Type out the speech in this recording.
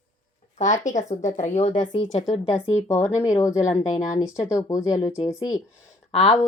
కార్తీక శుద్ధ త్రయోదశి, చతుర్దశి, పౌర్ణమి రోజులందైనా నిష్ఠతో పూజలు చేసి ఆవు.